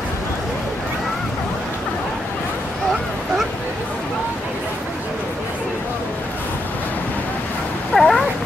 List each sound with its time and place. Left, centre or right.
7.9 s cat: centre